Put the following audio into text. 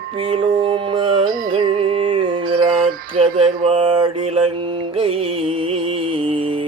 பிலோம் நாங்கள் ராக்கதர் வாழிலங்கை.